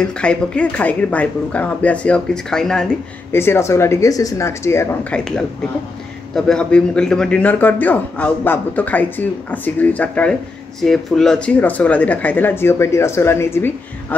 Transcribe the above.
ଖାଇ ପକେଇ ଖାଇକିରି ବାହାରି ପଡ଼ିବୁ, କାରଣ ହବି ଆସି ଆଉ କିଛି ଖାଇନାହାନ୍ତି। ଏ ସେ ରସଗୋଲା ଟିକେ, ସେ ସ୍ନାକ୍ସ ଟିକେ କ'ଣ ଖାଇଥିଲା ଅଳ୍ପ ଟିକେ। ତବେ ହବି ମୁଁ କହିଲି ତୁମେ ଡିନର୍ କରିଦିଅ। ଆଉ ବାବୁ ତ ଖାଇଛି ଆସିକିରି 4ଟା ବେଳେ, ସିଏ ଫୁଲ ଅଛି, ରସଗୋଲା ଦୁଇଟା ଖାଇଦେଲା। ଝିଅ ପାଇଁ ଟିକେ ରସଗୋଲା ନେଇଯିବି। ଆଉ।